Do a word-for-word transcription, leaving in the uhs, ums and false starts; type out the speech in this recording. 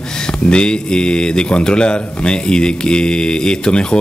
De, eh, de controlar eh, y de que esto mejore.